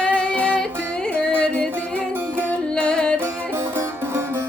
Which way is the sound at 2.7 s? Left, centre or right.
Centre.